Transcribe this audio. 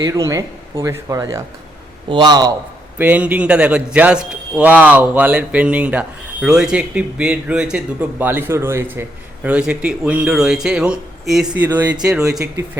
এই রুমে প্রবেশ করা যাক। ওয়াও, পেন্টিংটা দেখো, জাস্ট ওয়াও। ওয়ালের পেন্টিংটা রয়েছে, একটি বেড রয়েছে, দুটো বালিশও রয়েছে, রয়েছে একটি উইন্ডো রয়েছে এবং এসি রয়েছে, রয়েছে একটি।